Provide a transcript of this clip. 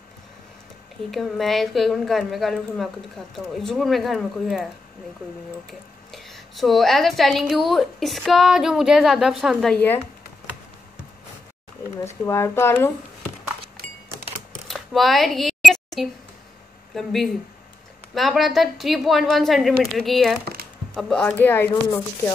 ठीक है। मैं इसको एक मिनट घर में कर लूँ, फिर मैं आपको दिखाता हूँ। ज़रूर मैं घर में कोई है नहीं, कोई भी नहीं। Okay, so as I telling you, इसका जो मुझे ज़्यादा पसंद आई है, मैं इसकी वायर उतार लूँ। वायर ये लंबी थी, मैं पढ़ा था 3.1 सेंटीमीटर की है। अब आगे I don't know कि क्या।